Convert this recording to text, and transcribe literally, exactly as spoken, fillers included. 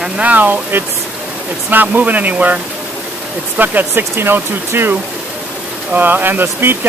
And now it's it's not moving anywhere. It's stuck at sixteen oh two two, uh, and the speed